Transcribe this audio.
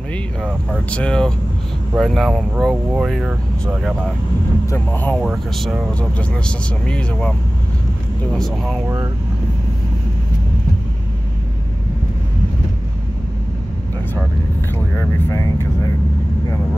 Me, Martell. Right now I'm Road Warrior, so I got my homework or so. So I'm just listening to some music while I'm doing some homework. It's hard to clear everything because they're on the